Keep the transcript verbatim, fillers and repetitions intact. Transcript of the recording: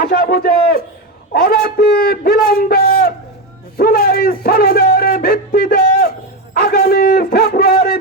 আশা বুঝে অনতি বিলম্বে জুলাই সনদের ভিত্তিতে আগামী ফেব্রুয়ারি।